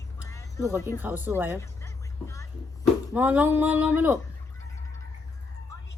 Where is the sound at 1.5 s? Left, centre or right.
Centre.